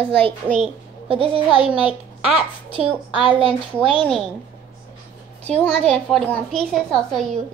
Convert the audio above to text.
Lately, but this is how you make Attu Island Training. 241 pieces. I'll show you.